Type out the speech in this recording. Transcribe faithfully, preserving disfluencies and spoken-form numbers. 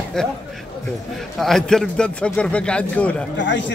انت نبدا نسكر فيك قاعد تقولها.